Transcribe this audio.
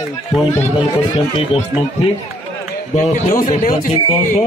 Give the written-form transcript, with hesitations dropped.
Point ହାସଲ କରିଛନ୍ତି batsman 6, 10, batsman 6 10।